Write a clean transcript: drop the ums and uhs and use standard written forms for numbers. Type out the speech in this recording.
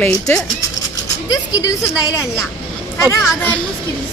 Plate. ഇത് സ്കിറ്റിൽസ് എന്തായാലും അല്ല, കാരണം അതായിരുന്നു സ്കിറ്റിൽസ്.